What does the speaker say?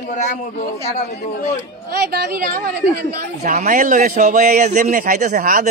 জামাইয়ের লগে সবাই আইয়া যেমনি খাইতেছে হাত।